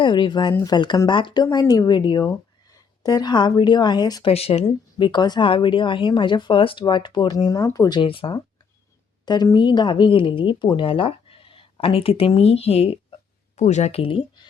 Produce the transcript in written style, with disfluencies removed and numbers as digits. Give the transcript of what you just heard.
Everyone, welcome back to my new video. तर हा video आहे स्पेशल because हा व्हिडिओ आहे माझ्या फर्स्ट वटपौर्णिमा पूजेचा. तर मी गावी गेलेली पुण्याला आणि तिथे मी हे पूजा केली.